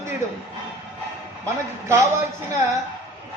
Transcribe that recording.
తీయడం. మనకు కావాల్సిన.